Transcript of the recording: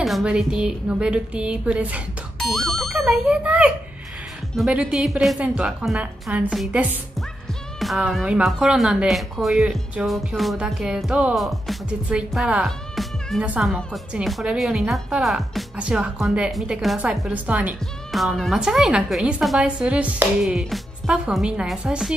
ノベルティプレゼント。もうカタカナ言えない。ノベルティプレゼントはこんな感じです。今コロナでこういう状況だけど、落ち着いたら、皆さんもこっちに来れるようになったら、足を運んでみてください、プルストアに。間違いなくインスタ映えするし、スタッフもみんな優しい。